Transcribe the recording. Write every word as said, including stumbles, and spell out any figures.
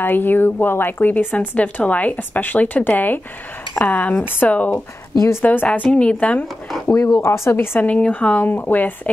Uh, you will likely be sensitive to light, especially today. Um, so use those as you need them. We will also be sending you home with